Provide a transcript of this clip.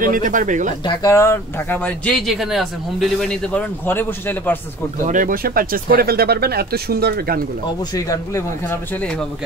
নিতে পারবে এগুলো? ঢাকার বাইরে যেই যেখানে আছেন হোম ডেলিভারি নিতে পারবেন, ঘরে বসে চাইলে পারচেজ করতে পারবেন, ঘরে বসে পারচেজ করে ফেলতে পারবেন এত সুন্দর গানগুলো। অবশ্যই এই গানগুলো, এবং এখানে আপনি চাইলে এভাবে।